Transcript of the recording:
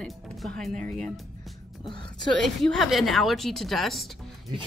Behind there again. So if you have an allergy to dust, you